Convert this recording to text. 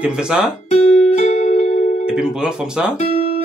Ok, m fè sa. Epi m pran fòm sa.